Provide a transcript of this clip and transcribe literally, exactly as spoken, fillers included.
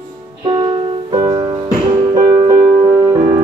(no speech)